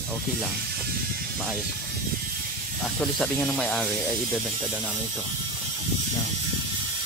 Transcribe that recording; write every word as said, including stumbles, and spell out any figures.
Okay lang. Maayos. Actually, sabi nga ng may-ari ay ibebenta daw namin ito ng